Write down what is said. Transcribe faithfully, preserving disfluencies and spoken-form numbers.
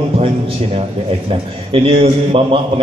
Pancina be ekna. Ini mamak.